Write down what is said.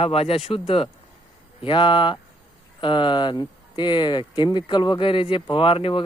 भाज्या शुद्ध, ह्या ते केमिकल वगैरे जे फवारणी वगैरे.